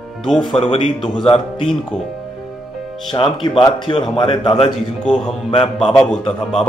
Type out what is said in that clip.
2 फरवरी 2003 को शाम की बात थी और हमारे दादाजी, जिनको मैं बाबा बोलता था, बाबा।